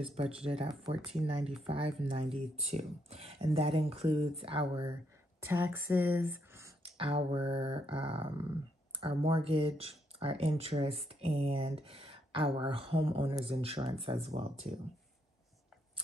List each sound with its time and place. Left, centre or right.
0.5 s speech: right
5.4 s speech: centre
6.8 s speech: right